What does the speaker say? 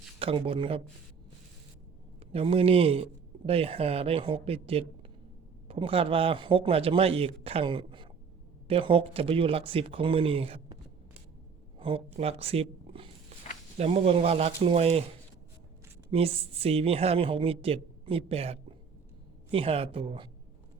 ข้างบนครับ เดี๋ยวมื้อนี้ได้5ได้6ได้7ผมคาดว่า6น่าจะมาอีกครั้ง แต่6จะไปอยู่หลัก10ของมื้อนี้ครับ6หลัก10แล้วมาเบิ่งว่าหลักหน่วย มี4มี5มี6มี7มี8มี5ตัว